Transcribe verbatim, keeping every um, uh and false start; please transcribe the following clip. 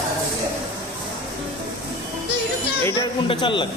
এইটার কোনটা চার লাখ?